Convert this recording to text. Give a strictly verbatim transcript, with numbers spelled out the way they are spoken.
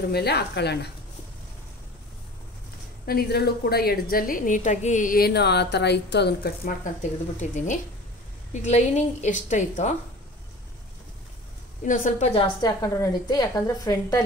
ಮೇಲೆ ಹಾಕೊಳ್ಳೋಣ. ನಾನು ಇದರಲ್ಲೂ ಕೂಡ ಎಡ್ಜಲ್ಲಿ ನೀಟಾಗಿ ಏನು ಆ ಥರ ಇತ್ತು ಅದನ್ನು ಕಟ್ ಮಾಡ್ಕೊಂಡು ತೆಗೆದುಬಿಟ್ಟಿದ್ದೀನಿ. ಈಗ ಲೈನಿಂಗ್ ಎಷ್ಟೈತೋ ಇನ್ನೊಂದು ಸ್ವಲ್ಪ ಜಾಸ್ತಿ ಹಾಕೊಂಡ್ರೆ ನಡೀತೆ, ಯಾಕಂದರೆ ಫ್ರಂಟಲ್ಲಿ.